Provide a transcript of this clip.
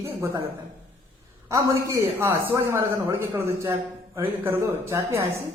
ಗೊತ್ತಾಗುತ್ತೆ. ಆ ಮುದುಕಿ ಆ ಶಿವಾಜಿ ಮಹಾರಾಜನ ಒಳಗೆ ಕರೆದು ಚಾಪಿ ಹಾಸಿ.